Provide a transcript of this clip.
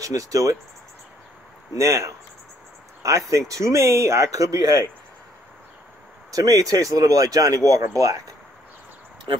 Richness to it. Now, I think, to me, I could be, hey, to me it tastes a little bit like Johnnie Walker Black. And